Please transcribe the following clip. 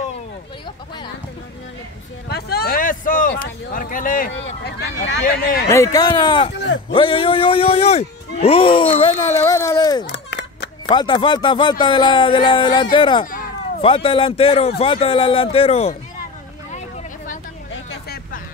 Eso. Márquele. Tiene. Mexicana. Uy, uy, uy, uy, uy, uy. Uy, buénale, buénale. Falta, falta, falta de la delantera. Falta delantero, falta del delantero.